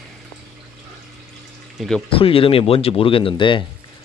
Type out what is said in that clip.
이게 풀 이름이 뭔지 모르겠는데.